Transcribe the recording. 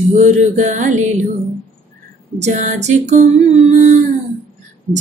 జోరుగాలిలో జాజి కొమ్మ.